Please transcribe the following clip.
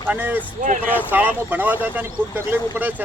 અને છોકરા શાળામાં ભણવા જતાની ખૂબ તકલીફ પડે.